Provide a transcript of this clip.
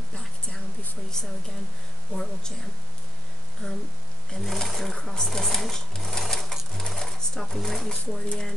Back down before you sew again, or it will jam. And then go across this edge, stopping right before the end.